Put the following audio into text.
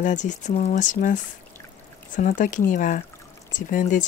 同じ質問をします。その時には自分で。